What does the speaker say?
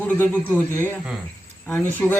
गुडघेदुखी होते आणि शुगर.